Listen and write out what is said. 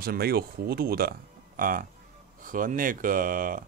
是没有弧度的啊，和那个。